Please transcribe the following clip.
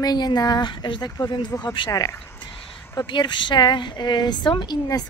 Na, że tak powiem, dwóch obszarach. Po pierwsze, są inne